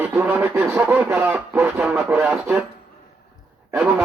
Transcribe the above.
টুর্নামেন্টের সকল খেলা পরিচালনা করে আসছেন এবং।